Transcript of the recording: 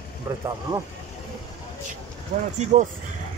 Un retablo, ¿no? Bueno, chicos.